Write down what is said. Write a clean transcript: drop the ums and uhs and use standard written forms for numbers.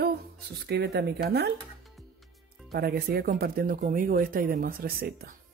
Suscríbete a mi canal para que siga compartiendo conmigo esta y demás recetas.